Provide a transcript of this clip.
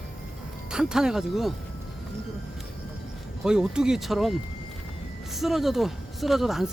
탄탄해가지고 거의 오뚜기처럼 쓰러져도 안.